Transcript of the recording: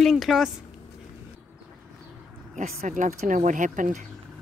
Class. Yes, I'd love to know what happened.